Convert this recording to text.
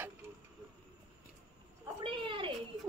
अपने यार।